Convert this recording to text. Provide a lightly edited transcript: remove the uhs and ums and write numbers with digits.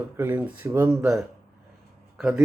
மக்களின் சிவந்த கதிர்.